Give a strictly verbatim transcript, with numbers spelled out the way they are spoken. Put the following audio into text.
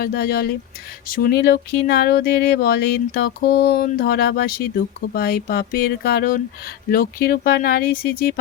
জলে। শুনি লক্ষ্মী নারদেরে বলেন তখন, ধরাবাসী দুঃখ পায় পাপের কারণ। লক্ষ্মীরূপা নারী সৃজি।